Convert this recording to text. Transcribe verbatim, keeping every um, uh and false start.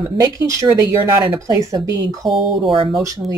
Making sure that you're not in a place of being cold or emotionally